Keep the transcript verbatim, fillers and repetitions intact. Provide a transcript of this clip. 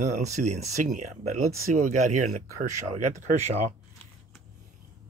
Let's see the insignia, but let's see what we got here in the Kershaw. We got the Kershaw.